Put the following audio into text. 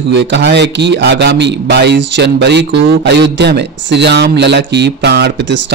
हुए कहा है कि आगामी 22 जनवरी को अयोध्या में श्री राम लला की प्राण प्रतिष्ठा।